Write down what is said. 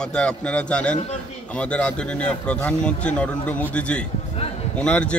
আপনারা জানেন, আমাদের আদরণীয় প্রধানমন্ত্রী নরেন্দ্র মোদীজি ওনার যে